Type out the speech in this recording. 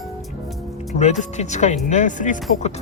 Red stitch가 있는 3 spoke.